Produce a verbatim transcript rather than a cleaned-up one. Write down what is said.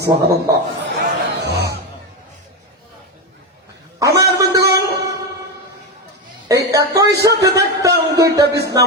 সুবহানাল্লাহ। আমার বন্ধুগণ, এই একই সাথে থাকতাম, দুইটা বিছনা।